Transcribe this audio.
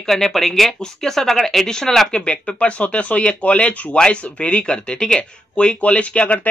करने पड़ेंगे। उसके साथ अगर एडिशनल आपके बैक पेपर्स होते हैं सो ये college wise very करते हैं, ठीक है। कोई कॉलेज क्या करता